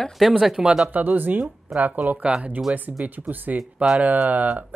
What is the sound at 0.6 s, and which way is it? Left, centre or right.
Speech, centre.